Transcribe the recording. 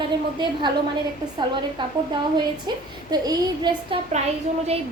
মধ্যে ভালো মানের একটা সালোয়ারের কাপড় দেওয়া হয়েছে। তো এই ড্রেসটা প্রাইস অনুযায়ী।